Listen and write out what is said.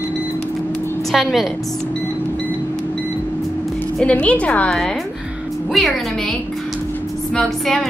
10 minutes. In the meantime, we are gonna make smoked salmon.